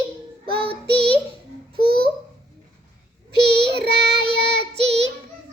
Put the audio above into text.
भोवती फिरायची.